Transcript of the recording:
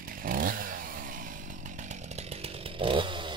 (no speech)